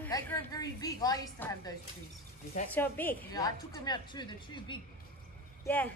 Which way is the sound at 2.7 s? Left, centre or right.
Centre.